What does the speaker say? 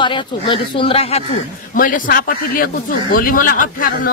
गरेको छु, मैले सुनिरहेको छु, मैले सापटी लिएको छु, भोलि मलाई अप्ठ्यारो।